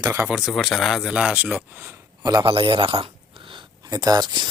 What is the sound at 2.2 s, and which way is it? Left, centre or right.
Speech, right.